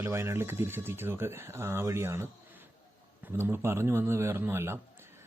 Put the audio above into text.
വയനാട്ടിലേക്ക് തിരിച്ചെത്തിച്ചതൊക്കെ ആ വഴിയാണ്. അപ്പോൾ നമ്മൾ പറഞ്ഞു വന്നത് വേറൊന്നുമല്ല.